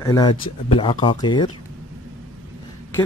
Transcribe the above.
العلاج بالعقاقير.